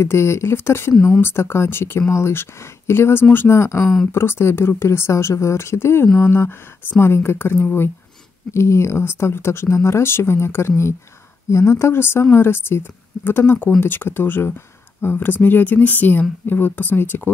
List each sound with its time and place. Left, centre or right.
0.0 s speech: left